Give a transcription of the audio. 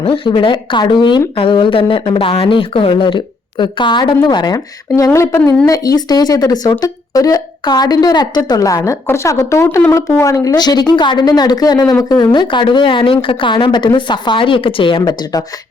ഇവിടെ കടുവയും അതുപോലെ തന്നെ നമ്മുടെ ആനയൊക്കെ ഉള്ളൊരു കാടെന്ന് പറയാം. ഞങ്ങളിപ്പം നിന്ന് ഈ സ്റ്റേ ചെയ്ത റിസോർട്ട് ഒരു കാടിന്റെ ഒരു അറ്റത്തുള്ളതാണ്. കുറച്ച് അകത്തോട്ട് നമ്മൾ പോവുകയാണെങ്കിൽ ശരിക്കും കാടിന്റെ നടുക്ക് തന്നെ നമുക്ക് നിന്ന് കടുവയും ആനയും ഒക്കെ കാണാൻ പറ്റുന്ന സഫാരിയൊക്കെ ചെയ്യാൻ പറ്റും കേട്ടോ.